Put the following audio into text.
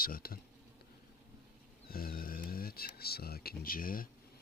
Zaten. Evet, sakince.